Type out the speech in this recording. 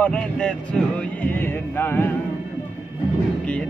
De chuina.